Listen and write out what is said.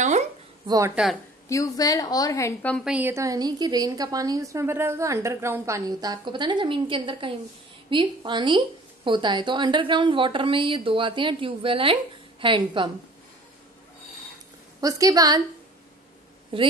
Water. Tubewell और handpump में ये तो है नहीं कि रेन का पानी उसमें भर रहा है, तो अंडरग्राउंड पानी होता है। आपको पता है ना, जमीन के अंदर कहीं भी पानी होता है। तो अंडरग्राउंड वाटर में ये दो आते हैं, tubewell and handpump. उसके बाद।